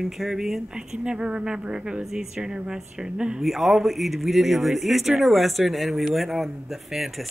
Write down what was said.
Caribbean? I can never remember if it was Eastern or Western. We did either the Eastern or Western, and we went on the Fantasy.